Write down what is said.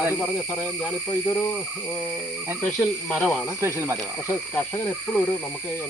അത് പറഞ്ഞ സാറേ, ഞാനിപ്പോൾ ഇതൊരു സ്പെഷ്യൽ മരമാണ്. സ്പെഷ്യൽ മരമാണ്. പക്ഷേ കർഷകൻ എപ്പോഴും ഒരു നമുക്ക്.